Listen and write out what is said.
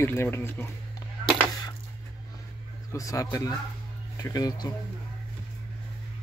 लें बटन इसको साफ कर लें। ठीक है दोस्तों।